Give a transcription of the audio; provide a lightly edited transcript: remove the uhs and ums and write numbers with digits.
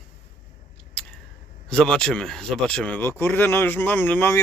Zobaczymy, zobaczymy, bo kurde, no już mam.